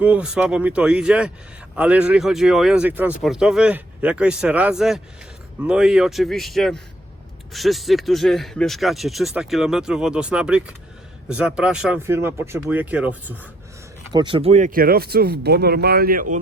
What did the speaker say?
Słabo mi to idzie, ale jeżeli chodzi o język transportowy, jakoś se radzę. No i oczywiście wszyscy, którzy mieszkacie 300 km od Osnabrück, zapraszam, firma potrzebuje kierowców. Potrzebuje kierowców, bo normalnie u